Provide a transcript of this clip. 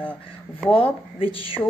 verb which shows.